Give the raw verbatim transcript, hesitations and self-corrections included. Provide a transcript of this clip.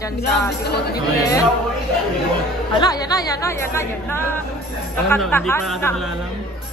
Diyan sa likod ni Hala, yan na, yan na, yan na, yan na. Alam na, hindi pa natin alam.